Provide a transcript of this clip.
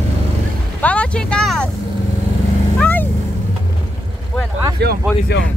Vamos, chicas. ¡Ay! Bueno, posición, posición.